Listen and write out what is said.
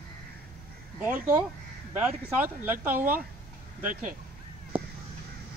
Ball को bat के साथ लगता हुआ देखें।